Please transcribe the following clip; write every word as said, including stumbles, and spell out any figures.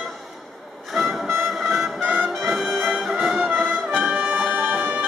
(no speech)